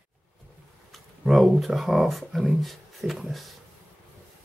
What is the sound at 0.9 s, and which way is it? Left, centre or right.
Speech, centre.